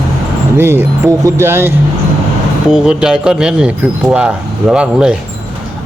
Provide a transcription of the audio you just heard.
นี่ปู่กุดใหญ่ ปู่กุดใหญ่ก็เน้นนี่ พี่ปูว่าระวังเลย